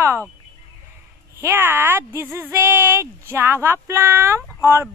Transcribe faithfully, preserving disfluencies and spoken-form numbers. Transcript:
Here this is a Java plum or.